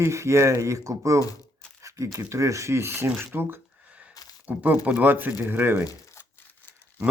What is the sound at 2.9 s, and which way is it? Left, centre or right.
Speech, right.